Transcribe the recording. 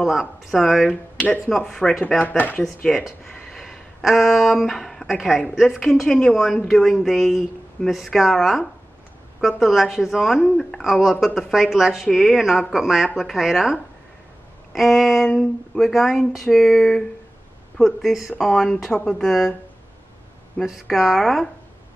Up, so let's not fret about that just yet. Okay, let's continue on doing the mascara. Got the lashes on. Oh, well, I've got the fake lash here and I've got my applicator, and we're going to put this on top of the mascara.